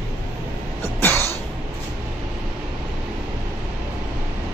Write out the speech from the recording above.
(no speech)